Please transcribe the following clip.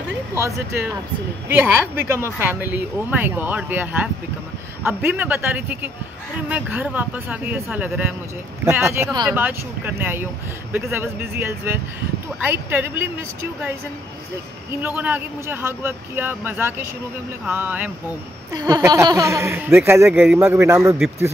Very positive. Absolutely. We have become a family. Oh my God, we have become. अब भी मैं बता रही थी कि अरे मैं घर वापस आ गई ऐसा लग रहा है मुझे। मैं आज एक हफ्ते बाद शूट करने आई हूँ because I was busy elsewhere. तो I terribly missed you guys and like इन लोगों ने आके मुझे हग वग किया, मजाक शुरू हो गए, हम लाइक हाँ I am home. देखा जाए गरिमा का भी नाम तो दीप्ति।